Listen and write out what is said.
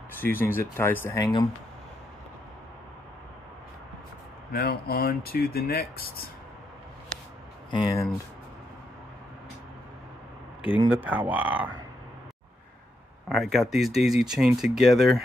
Just using zip ties to hang them. Now on to the next. And getting the power. All right, got these daisy chained together.